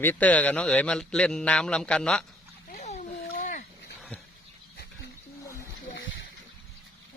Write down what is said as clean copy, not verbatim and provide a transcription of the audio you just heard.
วิเตอร์กับน้องเอ๋ยมาเล่นน้ำลำกันเนาะ ไม่เอามัว